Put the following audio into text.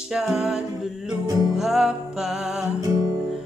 Siya luluha pa.